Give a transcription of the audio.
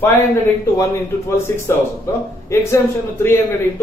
500 into 1 into 12, 6,000. Exemption 300 into.